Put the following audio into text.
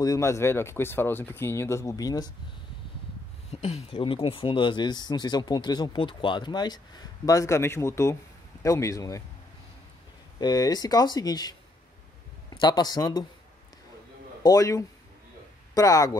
Modelo mais velho aqui com esse farolzinho pequenininho das bobinas. Eu me confundo às vezes, não sei se é 1.3 ou 1.4, mas basicamente o motor é o mesmo, né? Esse carro é o seguinte, tá passando óleo para água.